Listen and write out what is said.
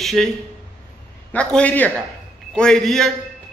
Fechei. Na correria, cara. Correria.